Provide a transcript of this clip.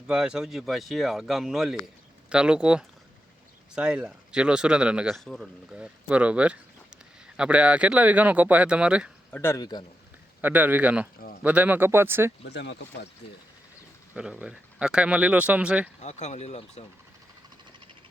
ભાઈ સવજીભાઈ શિયાળ, ગામ નોલી. તાલુકો? સાયલા. જિલ્લો સુરેન્દ્રનગર. સુરેન્દ્રનગર. બરોબર. આપણે આ કેટલા વીઘાનો કપાસ છે તમારે? 18 વીઘાનો. 18 વીઘાનો. હા. બધામાં કપાસ છે? બધામાં કપાસ છે. બરોબર. આખામાં લીલો સમ છે? આખામાં લીલામ સમ.